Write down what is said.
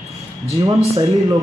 जीवन शैली लोग।